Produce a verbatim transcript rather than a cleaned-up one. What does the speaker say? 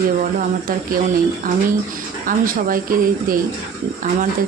বলো? আমার তো আর কেউ নেই। আমি আমি সবাইকে দেই, আমাদের।